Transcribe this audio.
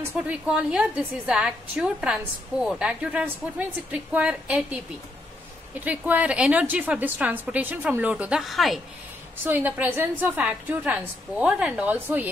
Transport we call here, this is the active transport. Active transport means it requires ATP. It requires energy for this transportation from low to the high. So in the presence of active transport and also